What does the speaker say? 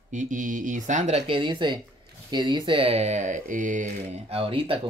Y Sandra, ¿qué dice? ¿Qué dice ahorita con